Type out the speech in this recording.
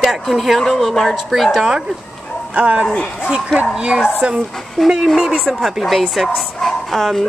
That can handle a large breed dog. He could use some, maybe some puppy basics.